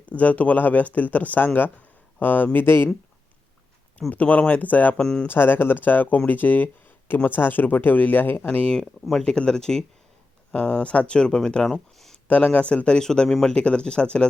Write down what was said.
जर तुम्हाला हवे असतील तर सांगा, मी देईन. तुम्हाला माहीतच आहे, आपण साध्या कलरच्या कोंबडीची किंमत 600 रुपये ठेवलेली आहे आणि मल्टी कलरची 700 रुपये मित्रांनो. तलंग असेल तरीसुद्धा मी मल्टी कलरची 700ला.